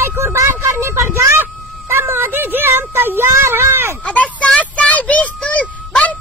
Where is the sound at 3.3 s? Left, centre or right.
Right.